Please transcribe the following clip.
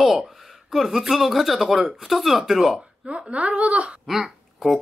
これ普通のガチャとこれ2つなってるわ。なるほど。うん。こ